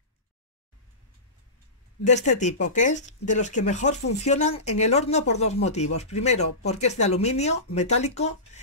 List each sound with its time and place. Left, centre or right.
2.0 s speech: centre